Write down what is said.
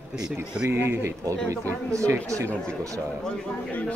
83, all the way to 86, because